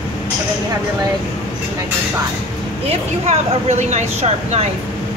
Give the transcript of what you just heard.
And then you have your leg and your thigh. If you have a really nice sharp knife,